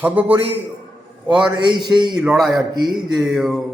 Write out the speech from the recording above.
সর্বোপরি ওর এই সেই লড়াই আর কি, যে।